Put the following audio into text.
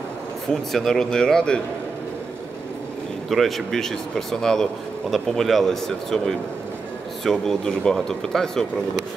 Функція Народної Ради, і, до речі, більшість персоналу, вона помилялася в цьому, і з цього було дуже багато питань з цього приводу.